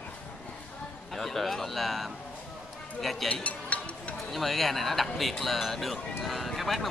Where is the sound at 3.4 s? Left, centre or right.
Left.